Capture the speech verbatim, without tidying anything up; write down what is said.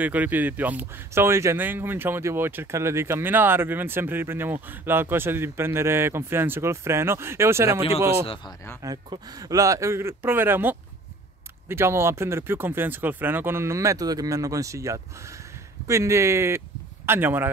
Con i piedi di piombo. Stavo dicendo che incominciamo tipo a cercare di camminare, ovviamente sempre riprendiamo la cosa di prendere confidenza col freno e useremo tipo cosa da fare, eh? Ecco, la, eh, proveremo diciamo a prendere più confidenza col freno con un metodo che mi hanno consigliato. Quindi andiamo, ragazzi.